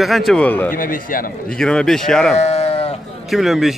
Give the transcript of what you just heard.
Qancha bo'ldi? 25,5. 25,5. 2 million 5.